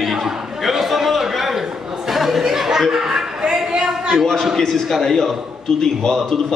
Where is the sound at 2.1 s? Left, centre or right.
Centre.